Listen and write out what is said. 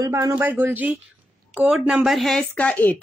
Banu by Gulji, code number है इसका 8।